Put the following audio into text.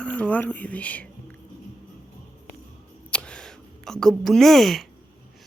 Var mıymış? Aga bu ne?